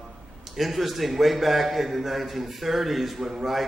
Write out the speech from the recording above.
Interesting, way back in the 1930s when Reich